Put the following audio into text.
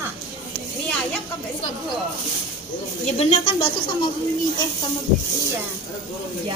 Mie ayam kan sego. Ya bener kan bakso sama mie, sama iya. Ya.